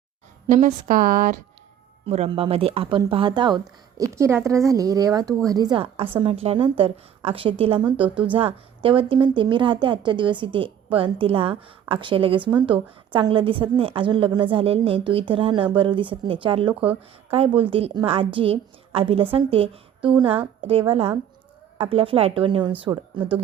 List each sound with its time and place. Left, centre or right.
0.4 s a woman's voice: right